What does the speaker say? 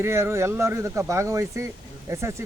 ಹಿರಿಯರು ಎಲ್ಲರೂ ಇದಕ್ಕೆ ಭಾಗವಹಿಸಿ ಯಶಸ್ವಿ.